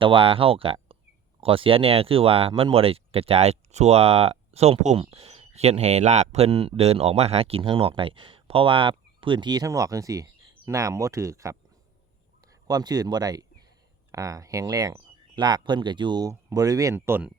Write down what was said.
แต่ว่าเฮากะ ข้อเสียแหน่คือว่ามันบ่ได้กระจายทั่ว ทรงพุ่มเฮ็ดให้รากเพิ่นเดินออกมาหากินข้างนอกได้เพราะว่าพื้นที่ข้างนอกจั่งซี้น้ำบ่ถูกครับ ความชื้นบ่ได้ แห้งแล้งรากเพิ่นก็อยู่บริเวณต้น